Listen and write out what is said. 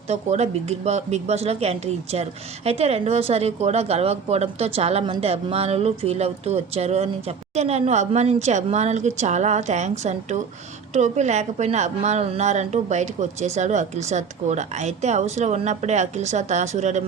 కూడా big బాస్లోకి entry ఇచ్చారు. అయితే రెండవసారి కూడా గెలవకపోవడంతో చాలామంది అభిమానులు ఫీల్ అవుతూ వచ్చారు అని చెప్పి, నన్ను అభిమానించే అభిమానులకి చాలా thanks అంటూ, ట్రోఫీ లేకపోయినా అభిమానులు ఉన్నారంటూ బయటకు వచ్చేశాడు అఖిల్ సాత్ కూడా. అయితే హౌస్లో ఉన్నప్పుడే అఖిల్ సాత్ అసురుడు.